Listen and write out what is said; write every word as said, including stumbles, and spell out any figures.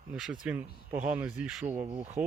Ну, щось він погано зійшов, або холодно.